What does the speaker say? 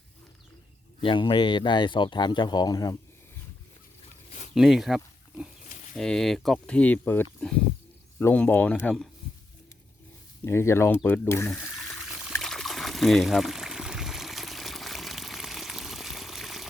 ยังไม่ได้สอบถามเจ้าของนะครับ นี่ครับ ก๊อกที่เปิด ลงบ่อนะครับ เดี๋ยวจะลองเปิดดูนะ นี่ครับ